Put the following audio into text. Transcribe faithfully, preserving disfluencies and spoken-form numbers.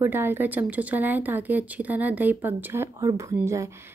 डालकर चमचा चलाएं ताकि अच्छी तरह दही पक जाए और भुन जाए।